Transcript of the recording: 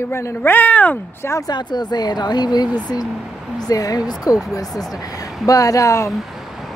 Running around. Shouts out to Isaiah though. He was there. He was cool with his sister. But.